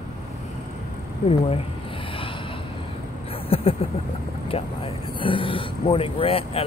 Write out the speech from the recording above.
Anyway, got my morning rant out.